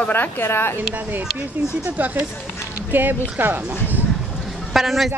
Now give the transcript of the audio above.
Obra, que era la tienda de piercings y tatuajes que buscábamos. Para nuestra.